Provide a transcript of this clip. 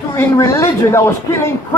In religion that was killing.